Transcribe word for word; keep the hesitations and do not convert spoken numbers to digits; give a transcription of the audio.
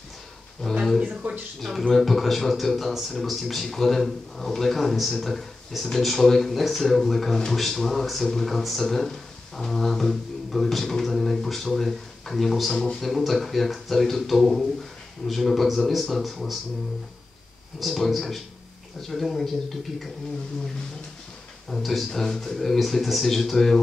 Пока ты не захочешь там. Když Budeme pokračovat v té otázce nebo s tím příkladem oblékání se, tak jestli ten člověk nechce oblékat božstva a chce oblékat sebe, a aby byli připoutaní ne k božstvu, ale k němu samotnému, tak jak tady tu touhu můžeme pak zaměstnat vlastně spojit s Krishnou? То есть вы думаете, это тупик, это невозможно, да? То есть myslíte si, že to je